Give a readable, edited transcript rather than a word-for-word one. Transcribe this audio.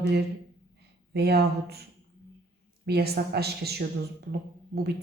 Veyahut bir yasak aşk yaşıyordunuz. Bu bitti.